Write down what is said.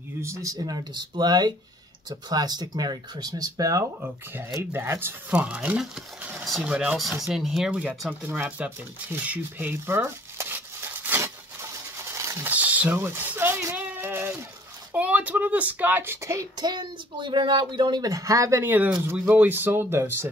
Use this in our display. It's a plastic Merry Christmas bell. Okay, that's fun. Let's see what else is in here. We got something wrapped up in tissue paper. I'm so excited. Oh, it's one of the Scotch tape tins. Believe it or not, we don't even have any of those. We've always sold those. So